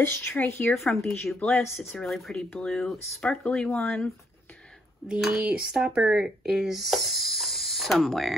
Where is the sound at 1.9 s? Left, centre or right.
Centre.